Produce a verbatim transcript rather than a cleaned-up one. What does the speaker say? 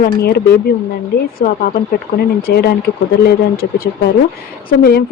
One year baby ఉందండి. So ఆ పాపను పెట్టుకొని నేను చేయడానికి కుదరలేదు అని చెప్పి చెప్పారు. సో మీరేం.